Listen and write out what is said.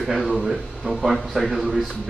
Quer resolver. Então o Koin consegue resolver isso.